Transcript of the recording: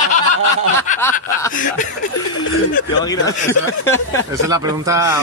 ¿Te imaginas? Esa es la pregunta.